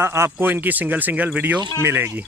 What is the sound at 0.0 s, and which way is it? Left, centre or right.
Speech, centre.